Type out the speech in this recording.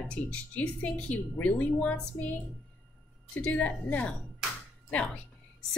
Teach. Do you think he really wants me to do that? No. No.